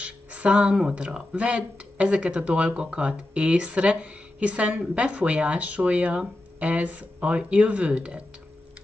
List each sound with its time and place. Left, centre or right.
0.0 s speech: right